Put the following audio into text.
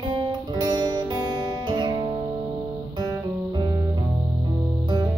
(no speech)